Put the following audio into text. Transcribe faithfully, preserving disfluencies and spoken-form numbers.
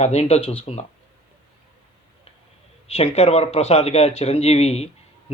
అదేంటో చూసుకుందాం. శంకర్ వరప్రసాద్గా చిరంజీవి.